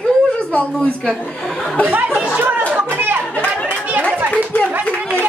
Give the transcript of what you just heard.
Ужас, волнуюсь как. Давайте еще раз куплет. Давайте припев. Давайте припев.